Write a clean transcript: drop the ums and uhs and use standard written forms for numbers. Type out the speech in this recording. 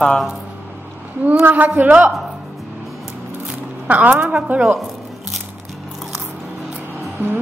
Rasa jeruk. Nah, rasa jeruk.